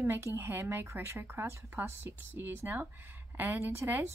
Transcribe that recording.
Making handmade crochet crafts for the past 6 years now, and in today's